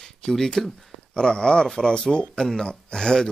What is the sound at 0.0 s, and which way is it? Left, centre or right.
Speech, centre.